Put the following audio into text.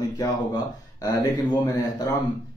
क्या होगा, लेकिन वो मैंने एहतराम।